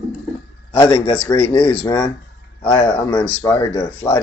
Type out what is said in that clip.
I think that's great news, man. I'm inspired to fly.